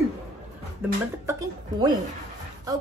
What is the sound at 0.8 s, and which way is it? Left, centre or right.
Child singing, centre.